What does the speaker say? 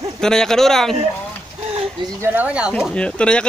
Teu nanyakeun urang. Di si Jona mah nyambung. Ya, teu nanyakeun.